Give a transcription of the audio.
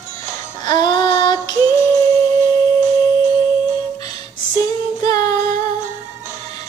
Aking sinta.